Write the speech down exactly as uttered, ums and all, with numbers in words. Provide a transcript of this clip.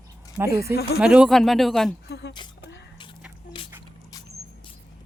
มาดูสิ มาดูก่อน มาดูก่อน